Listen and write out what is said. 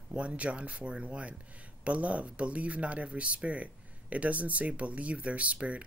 1 John 4:1. Beloved, believe not every spirit. It doesn't say believe their spirit.